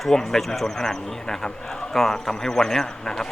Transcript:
ท่วมในชุมชนขนาดนี้นะครับ ก็ทำให้วันนี้นะครับ